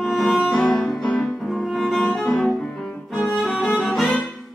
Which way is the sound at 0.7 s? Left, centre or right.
Centre.